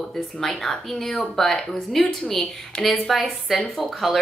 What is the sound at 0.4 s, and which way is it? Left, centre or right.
Speech, centre.